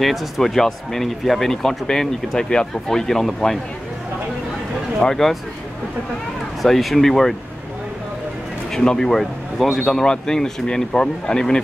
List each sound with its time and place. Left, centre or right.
0.0 s speech: centre
5.0 s speech: centre
6.6 s speech: centre
8.7 s speech: centre
9.8 s speech: centre